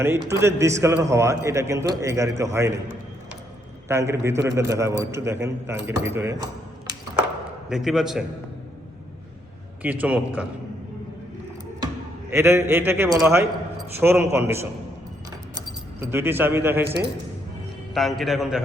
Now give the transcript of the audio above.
মানে একটু যে ডিসকালার হওয়া, এটা কিন্তু এই গাড়িতে হয়নি। ট্যাঙ্কের ভিতরে এটা দেখাবো একটু, দেখেন ট্যাঙ্কের ভিতরে দেখতে পাচ্ছেন কি চমৎকার। এটাকে বলা হয় শোরুম কন্ডিশন। তো দুইটি চাবি দেখাইছি, টাঙ্কিটা এখন দেখা।